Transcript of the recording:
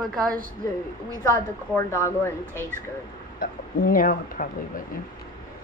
Because we thought the corn dog wouldn't taste good. No, it probably wouldn't.